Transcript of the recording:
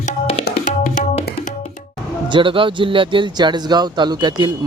जळगाव जिल्ह्यातील चाळीसगाव तालुक्यातील.